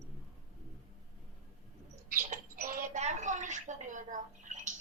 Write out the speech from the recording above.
Ben konuşturuyorum.